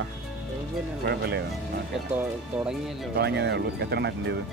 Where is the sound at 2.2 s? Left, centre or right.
Centre.